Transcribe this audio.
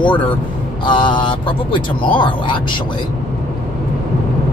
Order, probably tomorrow, actually.